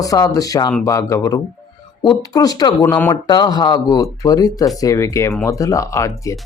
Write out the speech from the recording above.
ಪ್ರಸಾದ್ ಶಾನ್ಬಾಗ್ ಅವರು ಉತ್ಕೃಷ್ಟ ಗುಣಮಟ್ಟ ಹಾಗೂ ತ್ವರಿತ ಸೇವೆಗೆ ಮೊದಲ ಆದ್ಯತೆ.